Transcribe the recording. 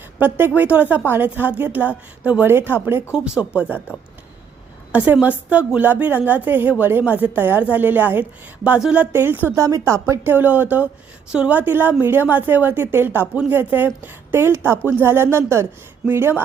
प्रत्येक वेळी थोडासा पाण्याचा हात घेतला तर वडे थापणे खूप सोपं जातं. असे मस्त गुलाबी रंगाचे हे वडे माझे तयार झालेले आहेत. बाजूला तेलसुद्धा मी तापत ठेवलं होतं. सुरुवातीला मीडियम आचेवरती तेल तापून घ्यायचं आहे. तेल तापून झाल्यानंतर मीडियम.